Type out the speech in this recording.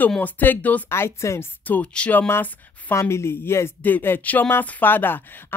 Must take those items to Chioma's family. Yes, Chioma's father.